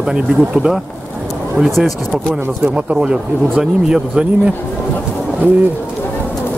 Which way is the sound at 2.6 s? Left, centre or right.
Centre.